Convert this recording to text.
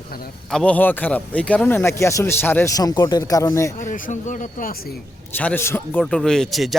আবহাওয়া খারাপ এই কারণে নাকি আসলে সারের সংকটের কারণে? আর সংকট তো আছেই। সারের সংকট রয়েছে।